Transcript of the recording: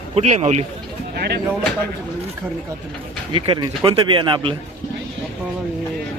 कुठले माऊली? येवला तालुक्याकडे विखरणी कातडी. विखरणीचे. कोणतं बियाणं आपलं? आपल्याला हे.